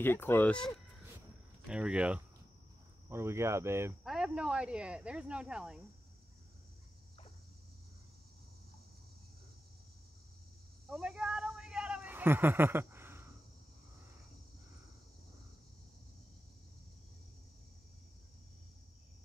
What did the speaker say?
Get close. There we go. What do we got, babe? I have no idea. There's no telling. Oh my god, oh my god, oh my god.